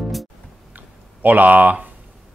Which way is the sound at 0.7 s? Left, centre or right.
Right.